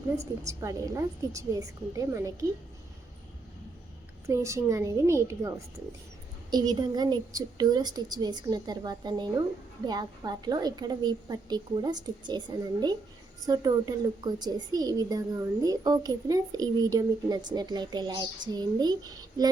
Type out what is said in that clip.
Stitch పడేలా stitch వేసుకుంటే మనకి ఫినిషింగ్ అనేది నీట్గా వస్తుంది. ఈ విధంగా నెక్ చుట్టూరా స్టిచ్ వేసుకున్న తర్వాత నేను బ్యాక్ పార్ట్లో ఇక్కడ వీప్ పట్టి కూడా స్టిచ్ చేశానండి. So total look వచ్చేసి ఈ విధంగా ఉంది. ఓకే ఫ్రెండ్స్, ఈ వీడియో మీకు నచ్చినట్లయితే లైక్ చేయండి. ఇలా.